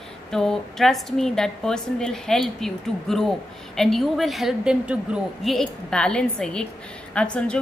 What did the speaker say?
तो trust me, that person will help you to grow and you will help them to grow. ये एक balance है, ये आप समझो।